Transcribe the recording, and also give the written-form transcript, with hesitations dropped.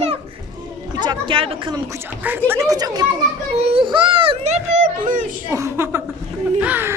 Kucak gel bakalım kucak. Hadi kucak yapalım. Oha, ne büyükmüş.